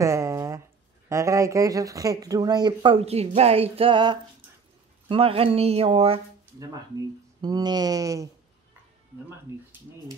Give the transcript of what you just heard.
Rijke is het gek doen aan je pootjes bijten. Mag er niet hoor. Dat mag niet. Nee. Dat mag niet. Nee.